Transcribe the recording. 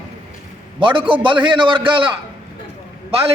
బడుగు బలహీన వర్గాల.